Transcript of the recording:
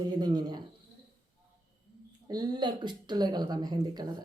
ഇങ്ങനെയാണ്. എല്ലാവർക്കും ഇഷ്ടമുള്ള കളറാണ് മെഹന്തി കളർ.